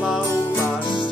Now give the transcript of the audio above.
Laulaa.